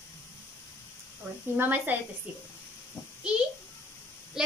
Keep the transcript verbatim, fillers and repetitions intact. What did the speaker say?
Mi mamá está de testigo. Y le